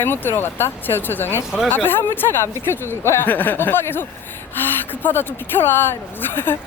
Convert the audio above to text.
잘못 들어갔다 지하주차장에. 앞에 화물차가 안 비켜주는 거야. 오빠 계속 아 급하다 좀 비켜라 이러면서.